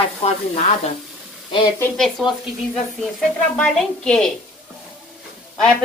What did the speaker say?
Faz quase nada. É, tem pessoas que dizem assim, você trabalha em quê? Aí a